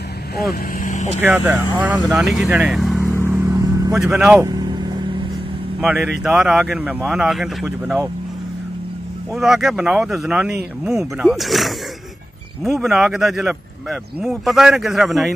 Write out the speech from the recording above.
او اٹھیا تے آنا زنانی کی جنے، کچھ بناؤ، ماڑے رشتہ دار آ گئے، مہمان آ گئے، تے کچھ بناؤ۔ اس آکھیا بناؤ، تے زنانی منہ بنا کے، منہ بنا کے تے جلے منہ پتہ ہے نا کس طرح بنائی۔